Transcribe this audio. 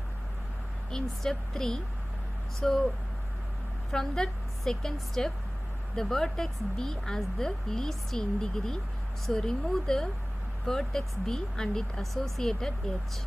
In step 3, so from that second step, the vertex B has the least indegree, so remove the vertex B and its associated edge.